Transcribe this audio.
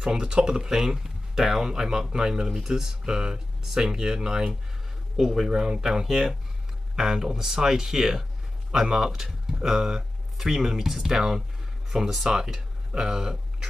From the top of the plane down, I marked 9 millimeters, same here, 9, all the way around down here. And on the side here, I marked 3 millimeters down from the side,